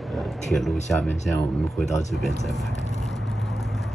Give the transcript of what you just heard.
铁路下面，现在我们回到这边再拍。